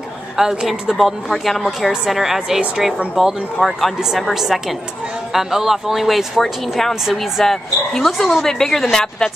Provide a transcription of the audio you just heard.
Who came to the Baldwin Park Animal Care Center as a stray from Baldwin Park on December 2nd. Olaf only weighs 14 pounds, so he looks a little bit bigger than that, but that's